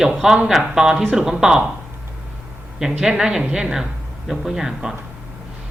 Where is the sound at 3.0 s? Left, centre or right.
Centre.